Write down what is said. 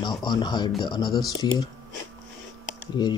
Now unhide the another sphere. Here.